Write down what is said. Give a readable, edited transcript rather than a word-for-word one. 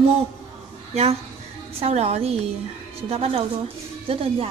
Mô nhá. Sau đó thì chúng ta bắt đầu thôi, rất đơn giản.